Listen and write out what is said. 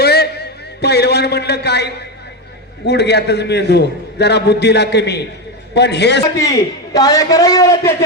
पैलवान म्हणलं काय गुडघ्यातच मेंदू, जरा बुद्धीला कमी, पण हे टाळ्या करा त्याच्या.